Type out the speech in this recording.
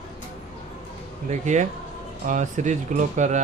देखिए series glow कर रहा।